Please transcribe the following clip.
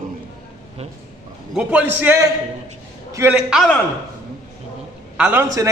Gon polisye ki rele Alan. Alan se nèg.